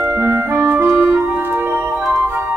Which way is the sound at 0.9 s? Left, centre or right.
Right.